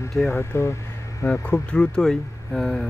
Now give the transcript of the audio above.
হয়তো খুব দ্রুতই।